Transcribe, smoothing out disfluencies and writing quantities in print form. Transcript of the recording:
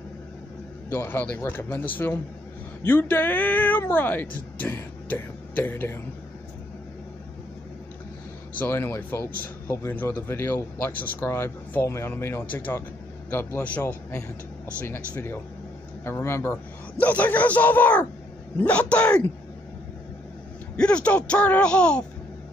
Do I highly recommend this film? You damn right! Damn, damn, damn, damn. So anyway, folks, hope you enjoyed the video. Like, subscribe, follow me on Amino on TikTok. God bless y'all, and I'll see you next video. And remember, nothing is over! Nothing! You just don't turn it off!